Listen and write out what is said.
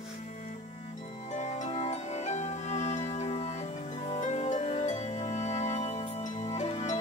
(no speech)